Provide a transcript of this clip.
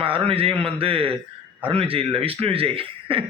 அருண் விஜயும் வந்து, அருண் விஜய் இல்லை, விஷ்ணு விஜய்.